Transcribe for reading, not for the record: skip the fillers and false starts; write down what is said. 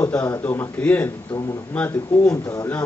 Estaba todo más que bien, tomamos unos mates juntos, hablamos.